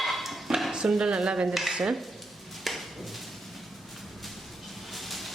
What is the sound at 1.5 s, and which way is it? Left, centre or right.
Speech, centre.